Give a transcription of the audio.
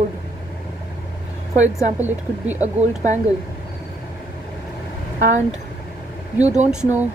For example, it could be a gold bangle, and you don't know.